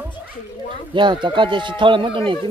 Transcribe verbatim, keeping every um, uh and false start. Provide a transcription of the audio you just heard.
Giờ cho con chị thâu là mất cho này.